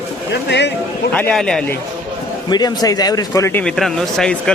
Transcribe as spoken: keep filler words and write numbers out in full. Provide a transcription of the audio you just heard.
आले आले आले. Medium size, average quality मित्रांनो, साईज.